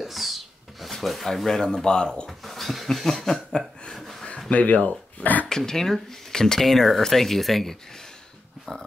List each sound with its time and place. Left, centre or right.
0.0 s rub: centre
2.2 s a sound: centre
4.5 s speech: left
5.5 s speech: centre